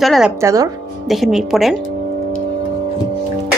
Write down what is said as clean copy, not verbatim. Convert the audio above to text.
El adaptador, déjenme ir por él.